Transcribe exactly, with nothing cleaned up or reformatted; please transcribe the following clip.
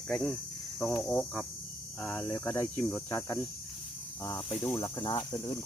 แกงต้องเอาออกครับอ่าแล้วก็ได้ชิมรสชาติกัน อ่าไปดูลักษณะต้นอื่น.